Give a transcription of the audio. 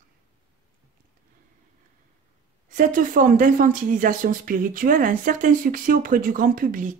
Cette forme d'infantilisation spirituelle a un certain succès auprès du grand public.